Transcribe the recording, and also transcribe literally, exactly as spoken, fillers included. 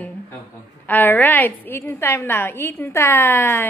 Come, come. All right, it's eating time now. Eating time.